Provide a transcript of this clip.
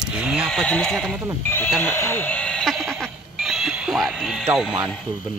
Ini apa jenisnya teman-teman? Kita nggak tahu. Wadidaw, mantul benar.